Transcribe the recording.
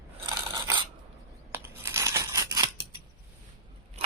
(no speech)